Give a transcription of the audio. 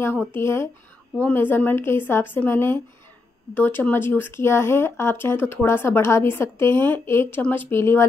होती है, वो मेज़रमेंट के हिसाब से मैंने 2 चम्मच यूज़ किया है। आप चाहें तो थोड़ा सा बढ़ा भी सकते हैं। 1 चम्मच पीली वाली।